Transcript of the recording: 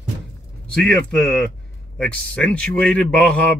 See if the accentuated Baja